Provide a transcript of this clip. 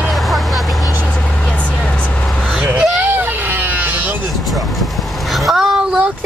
In the parking lot, the Heisheys are going to be at Sierra's. Yeah. They don't know this truck. Oh, look.